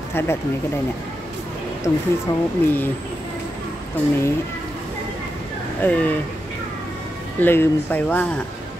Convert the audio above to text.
ชาร์จแบตตรงนี้ก็ได้เนี่ย ตรงที่เขามี ตรงนี้ เออ ลืมไปว่า